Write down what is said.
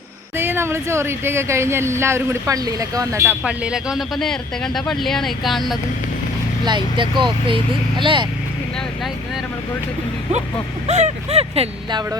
അതേ, നമ്മൾ ചോറീറ്റൊക്കെ കഴിഞ്ഞ് എല്ലാവരും കൂടി പള്ളിയിലൊക്കെ വന്നിട്ടാ. പള്ളിയിലൊക്കെ വന്നപ്പോൾ നേരത്തെ കണ്ട പള്ളിയാണ് ഈ കാണുന്നത്. ലൈറ്റൊക്കെ ഓഫ് ചെയ്ത് അല്ലേ? പിന്നെ ലൈറ്റ് നേരം എല്ലാം അവിടെ.